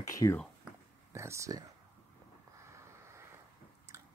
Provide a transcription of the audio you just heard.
You. That's it.